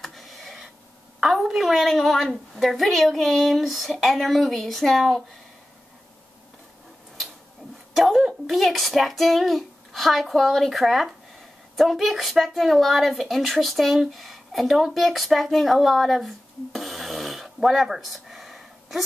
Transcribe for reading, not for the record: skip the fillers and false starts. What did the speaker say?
I will be ranting on their video games and their movies. Now, don't be expecting high quality crap. Don't be expecting a lot of interesting, and don't be expecting a lot of whatevers. Just